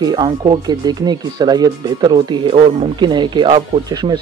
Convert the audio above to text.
आंखों के देखने की सलाहियत बेहतर होती है और मुमकिन है कि आपको चश्मे।